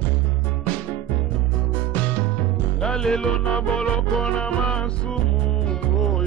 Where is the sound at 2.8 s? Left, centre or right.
Centre.